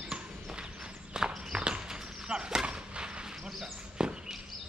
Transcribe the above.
Start. Good start.